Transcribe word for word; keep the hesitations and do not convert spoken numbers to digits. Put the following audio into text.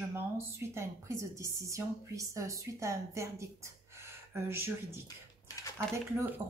Suite à une prise de décision, puis euh, suite à un verdict euh, juridique. Avec le